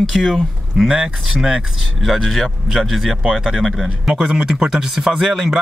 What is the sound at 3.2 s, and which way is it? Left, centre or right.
Speech, centre.